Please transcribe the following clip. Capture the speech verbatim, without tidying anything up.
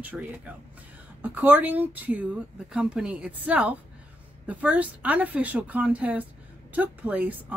Century ago. According to the company itself, the first unofficial contest took place